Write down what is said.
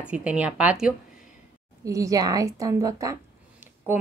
Sí tenía patio. Y ya estando acá,